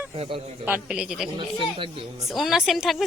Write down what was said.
হ্যাঁ, purple. Purple, এই যে দেখেন। সেম থাকবে। ওড়না সেম থাকবে।